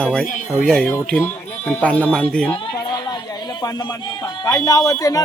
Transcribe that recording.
हवय, अव याई उठीन आणि पानना मान दीन. काय नाव होते ना?